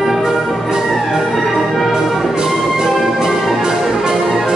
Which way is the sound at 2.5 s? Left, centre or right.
Centre.